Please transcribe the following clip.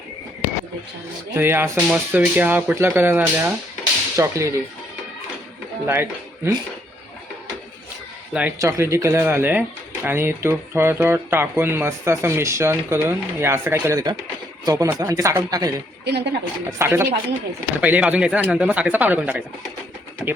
त्याच्यामध्ये. तर हे असं मस्तपैकी हा कुठला कलर आला? हा चॉकलेटी, लाईट चॉकलेटी कलर आले आणि तूप थोडं थोडं टाकून मस्त असं मिश्रण करून हे असं काय कलर येतं, चव पण मस्त. आणि ते साखर टाकायचे. ते नंतर टाकायचे. हे भाजूनच घ्यायचं. आणि पहिले भाजून घ्यायचं आणि नंतर मग साखरेचा पावडर करून टाकायचा. आणि ते.